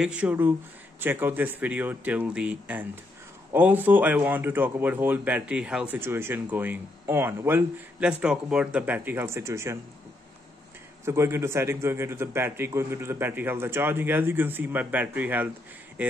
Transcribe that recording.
Make sure to check out this video till the end. Also, I want to talk about whole battery health situation going on. Well, let's talk about the battery health situation. So going into settings, going into the battery, going into the battery health, the charging. As you can see, my battery health